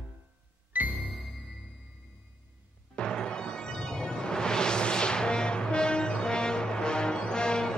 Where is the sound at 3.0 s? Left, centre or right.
Centre.